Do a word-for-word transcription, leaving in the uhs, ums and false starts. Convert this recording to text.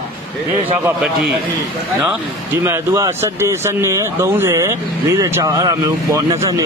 လေးဆယ့်ခြောက်ကပတိနော်။ဒီမှာ तू ကဆယ့်တစ် ဆယ့်နှစ် သုံးဆယ် လေးဆယ့်ခြောက်အဲ့ဒါမျိုးပေါ်နှစ်ဆယ့်နှစ်။